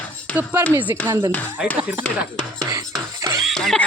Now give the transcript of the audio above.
Super music Nandan. ಐಟ ತಿರ್ಸ್ಲೇಟ್ ಹಾಕು.